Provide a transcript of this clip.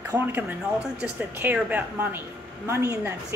Konica Minolta, just to care about money. Money and that's